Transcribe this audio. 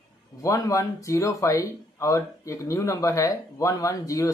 1105 और एक new number है 1106।